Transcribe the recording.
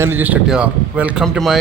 Lijeesh Chettiar. Welcome to my